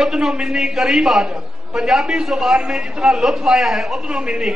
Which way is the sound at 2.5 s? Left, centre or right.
Right.